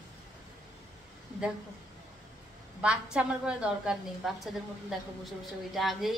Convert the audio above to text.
দেখো বাচ্চা আমার ঘরে দরকার নেই, বাচ্চাদের মতন দেখো বসে বসে ওইটা আগেই।